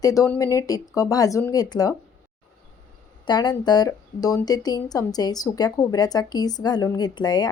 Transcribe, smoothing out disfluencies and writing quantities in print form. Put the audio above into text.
ते 2 मिनिट इतकं भाजून घेतलं. त्यानंतर 2 ते 3 चमचे सुक्या खोबऱ्याचा किस घालून घेतला आहे.